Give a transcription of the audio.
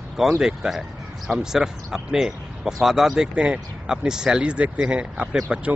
कौन देखता है? हम सिर्फ अपने मफादात देखते हैं, अपनी सैलरीज देखते हैं, अपने बच्चों।